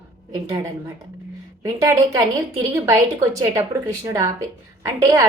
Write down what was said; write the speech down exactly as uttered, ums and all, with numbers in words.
వింటాడనమాట. వింటాడే కానీ తిరిగి బయటకు వచ్చేటప్పుడు కృష్ణుడు ఆపే అంటే.